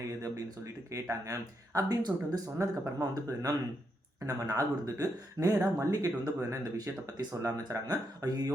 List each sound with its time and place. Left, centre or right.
0.1 s speech: right